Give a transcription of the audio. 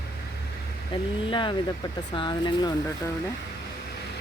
എല്ലാവിധപ്പെട്ട സാധനങ്ങളും ഉണ്ട് കേട്ടോ ഇവിടെ.